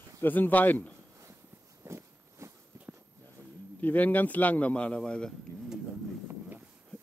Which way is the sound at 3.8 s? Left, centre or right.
Left.